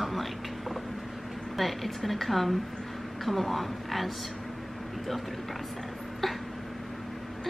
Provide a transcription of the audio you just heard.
Like, but it's gonna come along as we go through the process.